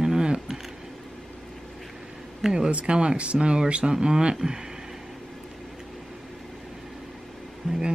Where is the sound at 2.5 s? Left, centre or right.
Right.